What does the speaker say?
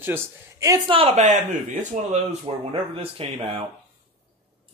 It's not a bad movie. It's one of those where whenever this came out,